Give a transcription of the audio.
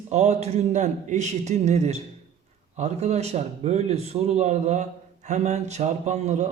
A türünden eşiti nedir? Arkadaşlar böyle sorularda hemen çarpanları